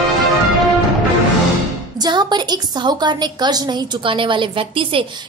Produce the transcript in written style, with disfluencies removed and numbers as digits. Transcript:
जहां पर एक साहूकार ने कर्ज नहीं चुकाने वाले व्यक्ति से